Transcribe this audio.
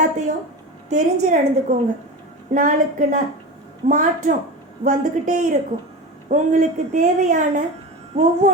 எல்லாத்தையும் தெரிஞ்சு நடந்துக்கோங்க. நாளுக்கு நாள் மாற்றம் வந்துக்கிட்டே இருக்கும். உங்களுக்கு தேவையான ஒவ்வொரு.